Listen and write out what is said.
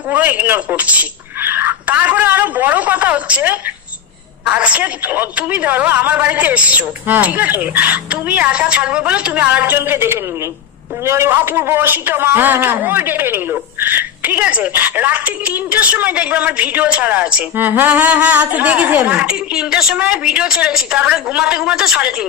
পুরো ইগনোর করছি। তারপরে আরো বড় কথা হচ্ছে, আজকে তুমি ধরো আমার বাড়িতে এসছো, ঠিক আছে, তুমি একা থাকবে বলে তুমি আরেকজনকে ডেকে নিলে, ওই অপূর্ব সীতমা ও ডেকে নিল, ঠিক আছে। রাত্রি 3টের সময় দেখবে আমার ভিডিও ছাড়া আছে। হ্যাঁ হ্যাঁ হ্যাঁ হ্যাঁ আছে, দেখেছি আমি। রাত্রি 3টের সময় ভিডিও ছেড়েছি, তারপরে ঘুমাতে ঘুমাতে 3:30।